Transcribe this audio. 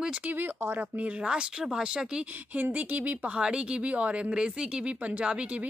की भी और अपनी राष्ट्रभाषा की, हिंदी की भी, पहाड़ी की भी और अंग्रेज़ी की भी, पंजाबी की भी।